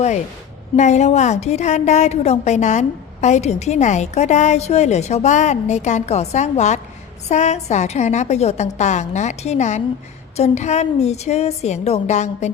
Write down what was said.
ย ในระหว่างที่ท่านได้ธุดงค์ไปนั้น ไปถึงที่ไหนก็ได้ช่วยเหลือชาวบ้านในการก่อสร้างวัด สร้างสาธารณประโยชน์ต่างๆ ณ ที่นั้น จนท่านมีชื่อเสียงโด่งดังเป็น